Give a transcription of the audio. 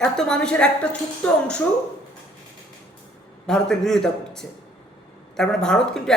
এত মানুষের একটা ছোট্ট অংশ ভারতের বিরোধিতা করছে। তার মানে ভারত কিন্তু।